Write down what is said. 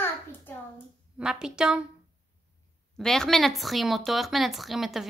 מה פתאום? מה פתאום? ואיך מנצחים אותו? איך מנצחים את